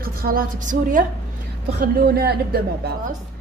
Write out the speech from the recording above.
خالاتي بسوريا، فخلونا نبدأ مع بعض.